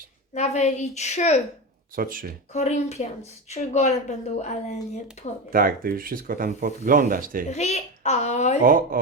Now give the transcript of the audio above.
Nawet i trzy. Co trzy? Corinthians. Trzy gole będą, ale nie powiem. Tak, ty już wszystko tam podglądasz, ty. Real. O,